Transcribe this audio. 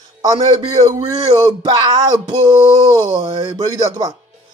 I may be a real bad boy. Break it down, come on.